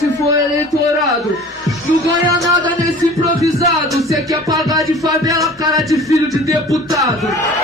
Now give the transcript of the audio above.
Se for eleitorado, não ganha nada nesse improvisado. Cê quer pagar de favela, cara de filho de deputado.